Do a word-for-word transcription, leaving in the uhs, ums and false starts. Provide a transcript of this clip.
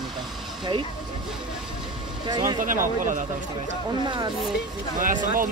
Hej? Som vám to nemal podať, to už. On má. No ja som bol.